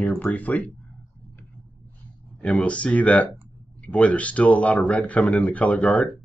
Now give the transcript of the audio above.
Here briefly, and we'll see that, boy, there's still a lot of red coming in the Colorguard.